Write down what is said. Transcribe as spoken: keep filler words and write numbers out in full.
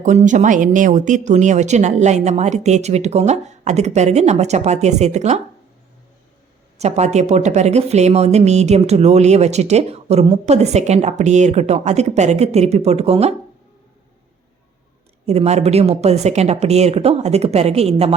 கொஞ்சமாக எண்ணெயை ஊற்றி துணியை வச்சு நல்லா இந்த மாதிரி தேய்ச்சி விட்டுக்கோங்க. அதுக்கு பிறகு நம்ம சப்பாத்தியை சேர்த்துக்கலாம். சப்பாத்தியை போட்ட பிறகு ஃப்ளேமை வந்து மீடியம் டு லோலேயே வச்சுட்டு ஒரு முப்பது செகண்ட் அப்படியே இருக்கட்டும். அதுக்கு பிறகு திருப்பி போட்டுக்கோங்க. இது மறுபடியும் முப்பது செகண்ட் அப்படியே இருக்கட்டும். அதுக்கு பிறகு இந்த மாதிரி.